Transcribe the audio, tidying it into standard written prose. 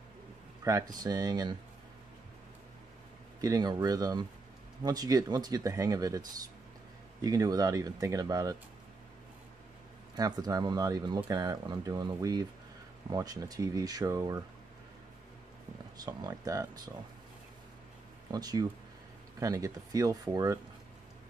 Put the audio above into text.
Practicing and getting a rhythm. Once you get the hang of it, you can do it without even thinking about it. Half the time I'm not even looking at it when I'm doing the weave. I'm watching a TV show or something like that. So once you kind of get the feel for it,